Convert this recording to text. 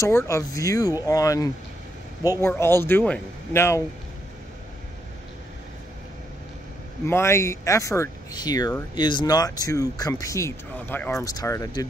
Sort of view on what we're all doing. Now, my effort here is not to compete. Oh, my arm's tired. I did